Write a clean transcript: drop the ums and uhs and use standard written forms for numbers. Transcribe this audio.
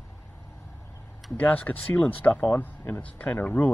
gasket sealant stuff on, and it's kind of ruined.